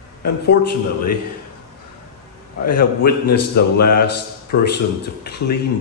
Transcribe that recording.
Unfortunately, I have witnessed the last person to clean